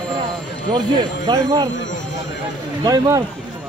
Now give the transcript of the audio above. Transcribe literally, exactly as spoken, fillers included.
Đorđe, daj Marku. Daj Marku.